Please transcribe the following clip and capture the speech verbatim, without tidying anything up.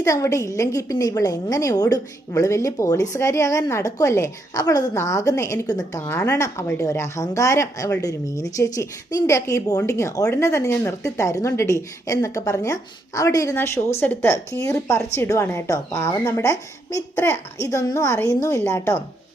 ഇതവിടെ ഇല്ലെങ്കിൽ പിന്നെ ഇവൾ എങ്ങനെ ഓടും? ഇവൾ വലിയ പോലീസുകാരിയാകാൻ നടക്കുമല്ലേ? അവളത് നാകുന്നേ എനിക്കൊന്ന് കാണണം. അവളുടെ ഒരു അഹങ്കാരം, അവളുടെ ഒരു മീനു ചേച്ചി, നിന്റെയൊക്കെ ഈ ബോണ്ടിങ് ഉടനെ തന്നെ ഞാൻ നിർത്തി തരുന്നുണ്ടടി എന്നൊക്കെ പറഞ്ഞ് അവിടെ ഇരുന്ന ഷൂസ് എടുത്ത് കീറി പറിച്ചിടുവാണ് കേട്ടോ. പാവം നമ്മുടെ മിത്ര ഇതൊന്നും അറിയുന്നുമില്ല കേട്ടോ.